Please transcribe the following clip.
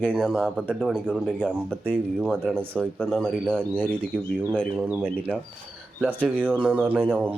കഴിഞ്ഞാൽ 48 മണിക്കൂർ കൊണ്ട് എനിക്ക് 57 വ്യൂ മാത്രമാണ്. സോ ഇപ്പോൾ എന്താണെന്നറിയില്ല, അന്യ രീതിക്ക് വ്യൂവും കാര്യങ്ങളൊന്നും വന്നില്ല. ലാസ്റ്റ് വ്യൂ വന്നതെന്ന് പറഞ്ഞു കഴിഞ്ഞാൽ.